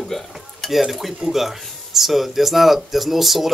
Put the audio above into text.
Yeah, the Kwipuga. So there's no soda.